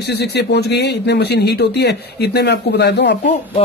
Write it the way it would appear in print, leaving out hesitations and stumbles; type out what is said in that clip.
66 ये पहुंच गई है, इतने मशीन हीट होती है। इतने मैं आपको बता देता हूँ आपको।